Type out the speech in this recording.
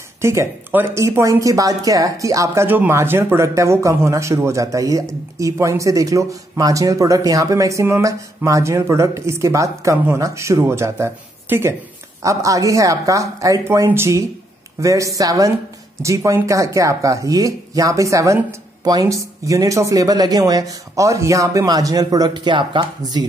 ठीक है। और ई पॉइंट के बाद क्या है कि आपका जो मार्जिनल प्रोडक्ट है वो कम होना शुरू हो जाता है। ये ई पॉइंट से देख लो, मार्जिनल प्रोडक्ट यहाँ पे मैक्सिमम है, मार्जिनल प्रोडक्ट इसके बाद कम होना शुरू हो जाता है, ठीक है। अब आगे है आपका at point G where 7, G point का क्या आपका ये यहाँ पे 7 points units of labour लगे हुए हैं और यहाँ पे मार्जिनल प्रोडक्ट क्या आपका 0।